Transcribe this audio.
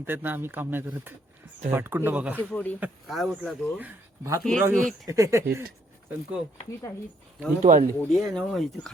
म्हणतात ना, आम्ही काम नाही करत. पाटकुंड बघा. फोडी. काय उठला तो? भात उरावी. हिट. संको. हीट वाढली. फोडी आहे ना हो इथे.